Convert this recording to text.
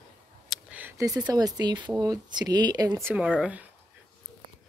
This is our stay for today and tomorrow.